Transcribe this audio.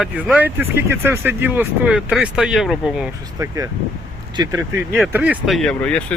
І знаєте, скільки це все діло стоїть? 300 євро, по-моєму, щось таке. Чи 3, ні, 300 євро. Я щось.